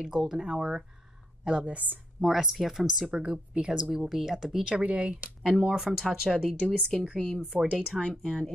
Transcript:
Golden Hour. I love this. More SPF from Supergoop because we will be at the beach every day. And more from Tatcha, the Dewy Skin Cream for daytime and